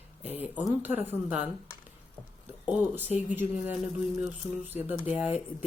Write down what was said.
Onun tarafından o sevgi cümlelerini duymuyorsunuz ya da değer.